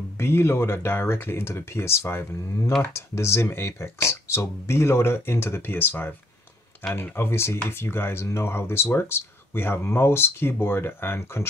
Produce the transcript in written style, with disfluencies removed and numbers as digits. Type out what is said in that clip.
Beloader directly into the PS5, not the Xim Apex. So Beloader into the PS5. And obviously, if you guys know how this works, we have mouse, keyboard, and control.